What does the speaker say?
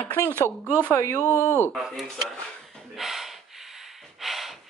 I clean so good for you. Not the inside. Yeah.